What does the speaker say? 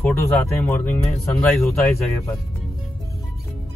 Photos आते हैं morning में, सनराइज होता है इस जगह पर।